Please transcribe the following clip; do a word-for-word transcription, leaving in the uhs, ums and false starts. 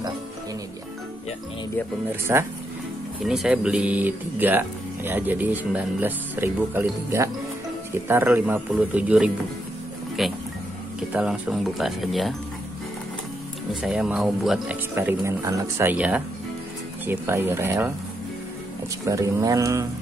Nah, ini dia. Ya, ini dia pemirsa. Ini saya beli tiga ya, jadi sembilan belas ribu kali tiga sekitar lima puluh tujuh ribu. Oke, kita langsung buka saja. Ini saya mau buat eksperimen anak saya, si Fairel. Eksperimen.